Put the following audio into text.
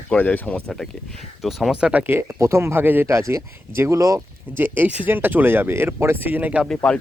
করা যায় সমস্যাটাকে। তো সমস্যাটাকে প্রথম ভাগে যেটা আছে, যেগুলো যে এই সিজনটা চলে যাবে, এর পরের সিজনে গিয়ে আপনি পাল্টে।